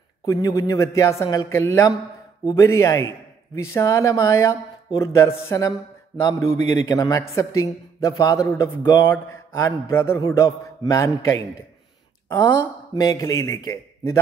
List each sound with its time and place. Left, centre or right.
0.2 s a man's voice: centre